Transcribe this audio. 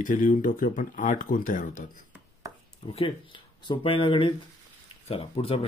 इथे लिहून टाकूया आपण, 8 कोन तयार होतात. ओके, सोपं आहे ना गणित? चला पुढचा.